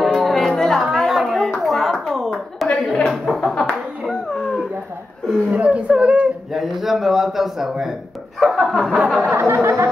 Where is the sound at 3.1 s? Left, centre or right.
Centre.